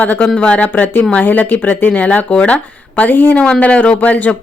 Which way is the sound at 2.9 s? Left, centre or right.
Left.